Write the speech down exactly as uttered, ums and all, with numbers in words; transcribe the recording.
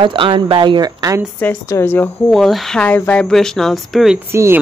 On by your ancestors, your whole high vibrational spirit team.